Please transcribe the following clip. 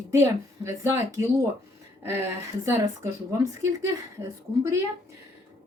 Йде за кіло, зараз скажу вам скільки, скумбрія.